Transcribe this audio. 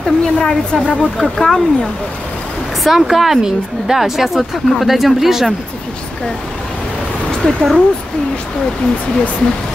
Мне нравится обработка камня. Сам камень, да, сейчас вот мы подойдем ближе. Специфическая. Что это руст или что это, интересно?